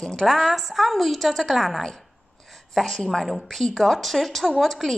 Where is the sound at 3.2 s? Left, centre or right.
Centre.